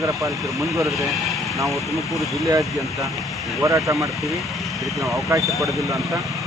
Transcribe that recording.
ಪಾಲಿಕೆಯವರು ಮುಂದುವರೆದರೆ ನಾವು ತುಮಕೂರು ಜಿಲ್ಲೆಯಾದ್ಯಂತ ಹೋರಾಟ ಮಾಡ್ತೀವಿ. ಇದಕ್ಕೆ ನಾವು ಅವಕಾಶ ಕೊಡೋದಿಲ್ಲ ಅಂತ.